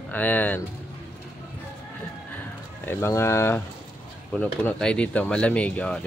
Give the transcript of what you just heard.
Ayan. Ay mga puno-puno tayo dito, malamig, oh, di